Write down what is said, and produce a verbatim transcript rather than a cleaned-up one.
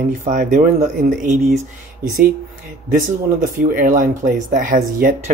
ninety-five. They were in the in the eighties. You see, this is one of the few airline plays that has yet to